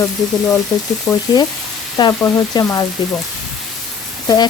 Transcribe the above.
সবজিগুলো অল্প একটু কষিয়ে তারপর হচ্ছে মাছ দিব। তো।